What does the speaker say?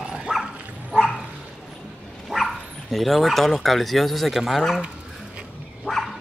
Mira, güey, todos los cablecillos esos se quemaron, güey.